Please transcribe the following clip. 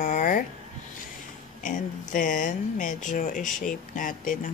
And then, medyo i-shape natin ang